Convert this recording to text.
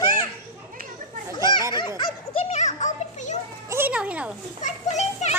Okay, very good. Give me a open for you. He know, he know. But police.